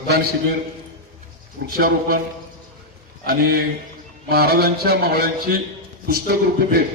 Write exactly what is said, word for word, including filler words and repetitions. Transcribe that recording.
रक्तदान शिबिर, वृक्षारोपण आणि महाराजांच्या मावळ्यांची पुस्तकरूपी भेट.